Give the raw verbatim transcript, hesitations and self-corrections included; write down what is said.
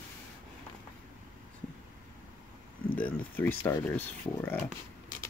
And then the three starters for uh,